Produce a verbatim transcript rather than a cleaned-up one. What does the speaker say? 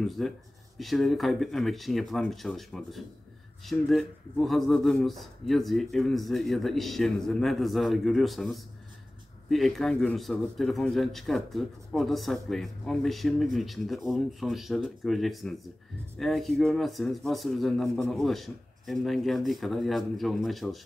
Bir şeyleri kaybetmemek için yapılan bir çalışmadır. Şimdi bu hazırladığımız yazıyı evinizde ya da iş yerinizde nerede zarar görüyorsanız bir ekran görüntüsü alıp telefoncudan çıkarttırıp orada saklayın. on beş yirmi gün içinde olumlu sonuçları göreceksinizdir. Eğer ki görmezseniz WhatsApp üzerinden bana ulaşın. Elimden geldiği kadar yardımcı olmaya çalışırım.